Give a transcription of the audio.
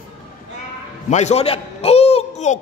Mas olha, o